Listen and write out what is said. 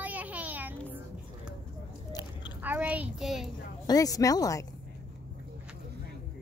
Your hands. I already did. What do they smell like?